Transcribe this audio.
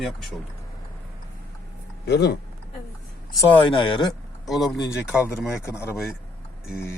Yapmış olduk. Gördün mü? Evet. Sağ ayna ayarı olabildiğince kaldırıma yakın arabayı.